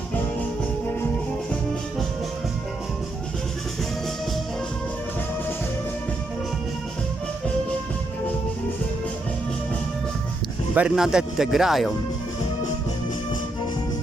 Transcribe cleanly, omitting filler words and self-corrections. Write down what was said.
Bernadette grają.